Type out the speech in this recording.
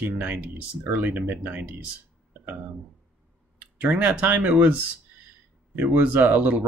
1990s, early to mid 90s. During that time, it was a little